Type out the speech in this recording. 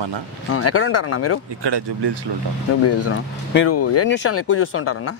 అన్న. ఎక్కడ ఉంటారన్నా మీరు? ఇక్కడ జూబ్లీహిల్స్లో ఉంటాం. జూబ్లీ హిల్స్లో. మీరు ఏ న్యూస్ ఛానల్ ఎక్కువ చూస్తుంటారన్నా?